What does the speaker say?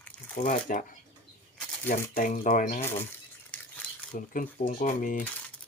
ก็ว่าจะ ยำแตงดอยนะครับผม ส่วนเครื่องปรุงก็มี